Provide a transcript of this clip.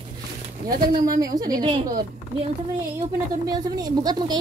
Yatag ng mami, unsa ni nasulod? Bi, unsa man ni i-open na to, bi, unsa man ni bugat man kay.